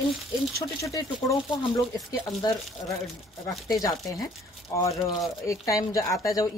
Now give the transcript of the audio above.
इन छोटे छोटे टुकड़ों को हम लोग इसके अंदर रखते जाते हैं और एक टाइम आता है जब।